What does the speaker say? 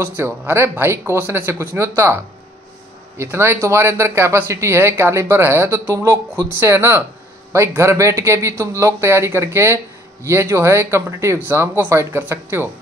कोसते हो। अरे भाई कोसने से कुछ नहीं होता, इतना ही तुम्हारे अंदर कैपेसिटी है, कैलिबर है, तो तुम लोग खुद से है ना भाई, घर बैठ के भी तुम लोग तैयारी करके ये जो है कॉम्पिटिटिव एग्जाम को फाइट कर सकते हो।